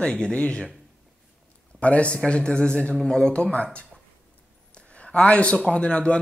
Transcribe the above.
Na igreja, parece que a gente às vezes entra no modo automático. Ah, eu sou coordenador.